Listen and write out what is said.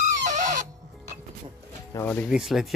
Ja, det gnisslar lite.